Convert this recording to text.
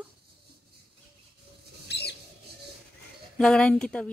लग रहा है इनकी तबीयत।